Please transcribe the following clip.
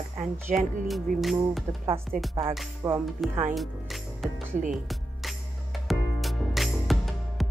And gently remove the plastic bag from behind the clay.